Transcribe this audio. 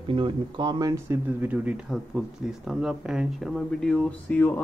Me know in comments if this video did helpful. Please thumbs up and share my video. See you.